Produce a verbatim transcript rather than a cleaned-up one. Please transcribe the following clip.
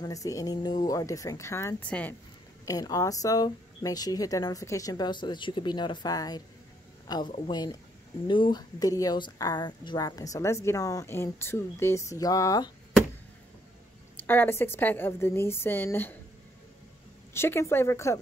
To see any new or different content. And also make sure you hit that notification bell so that you can be notified of when new videos are dropping. So let's get on into this, y'all. I got a six pack of the Nissin chicken flavor cup.